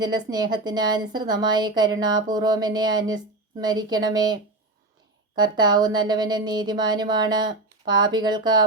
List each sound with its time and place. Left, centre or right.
0.0 s a woman's voice: centre